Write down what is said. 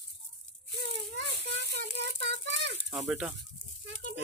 क्या कर रहे हो पापा? हाँ बेटा।